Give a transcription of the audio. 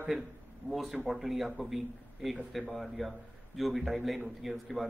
फिर most importantly आपको week, एक हफ्ते बाद या जो भी टाइमलाइन होती है उसके बाद।